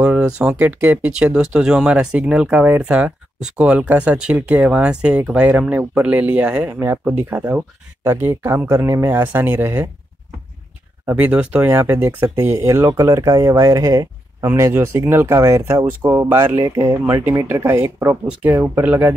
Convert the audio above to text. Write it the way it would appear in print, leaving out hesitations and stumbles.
और सॉकेट के पीछे दोस्तों जो हमारा सिग्नल का वायर था उसको हल्का सा छील के वहाँ से एक वायर हमने ऊपर ले लिया है। मैं आपको दिखाता हूँ ताकि काम करने में आसानी रहे। अभी दोस्तों यहाँ पे देख सकते हैं ये येलो कलर का ये वायर है। हमने जो सिग्नल का वायर था उसको बाहर लेके मल्टीमीटर का एक प्रॉप उसके ऊपर लगा दिया।